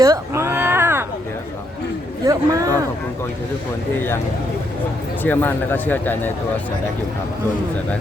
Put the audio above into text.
ยอะมาก เยอะครับ เยอะมาก ก็ขอบคุณกองเชียร์ทุกคนที่ยังเชื่อมั่นและก็เชื่อใจในตัวเสือแบล็คอยู่ครับส่วนเสือแบล็ค